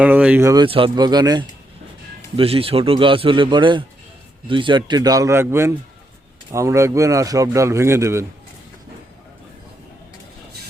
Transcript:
এইভাবে ছাদ বাগানে বেশি ছোট গাছ হলে পরে দুই চারটে ডাল রাখবেন, আম রাখবেন, আর সব ডাল ভেঙে দেবেন।